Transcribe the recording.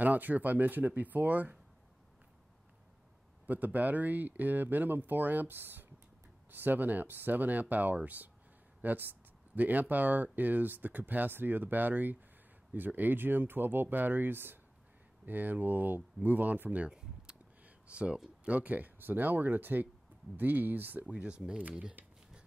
I'm not sure if I mentioned it before, but the battery, minimum 4 amps, 7 amps, 7 amp hours. That's the amp hour is the capacity of the battery. These are AGM 12 volt batteries, and we'll move on from there. So, okay, so now we're going to take these that we just made.